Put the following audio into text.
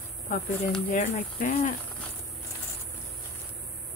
Pop it in there like that.